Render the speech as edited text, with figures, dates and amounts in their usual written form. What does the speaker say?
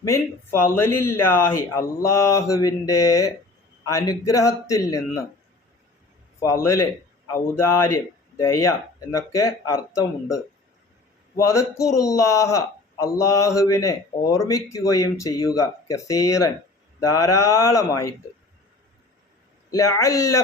മിൻ ഫളില്ലാഹി, അള്ളാഹുവിന്റെ അനുഗ്രഹത്തിൽ നിന്ന്. ഫളല് ഔദാര്യം, ദയ എന്നൊക്കെ അർത്ഥമുണ്ട്. വദക്കുറുല്ലാഹ, അള്ളാഹുവിനെ ഓർമ്മിക്കുകയും ചെയ്യുക, കസീറൻ, ധാരാളമായിട്ട്. ലഅല്ല.